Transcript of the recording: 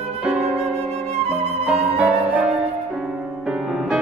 (no speech)